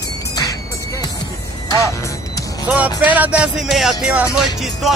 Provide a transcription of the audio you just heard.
Ó, são apenas 10:30, tem uma noite toda.